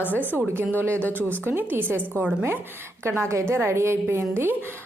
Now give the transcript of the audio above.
Process ఉడికిందో లేదో చూసుకుని తీసేసుకోవడమే. ఇక్కడ నాకైతే రెడీ అయిపోయింది.